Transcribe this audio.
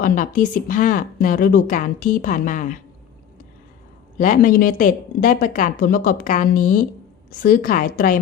อันดับที่ 15 ในฤดูกาลที่ผ่านมา และแมนยูไนเต็ดได้ประกาศผลประกอบการนี้ ซื้อขายไตร